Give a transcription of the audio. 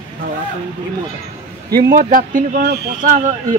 ହଁ, କିମ୍ମତ? କିମ୍ମତ ଯାକ ତିନି କଣ 50,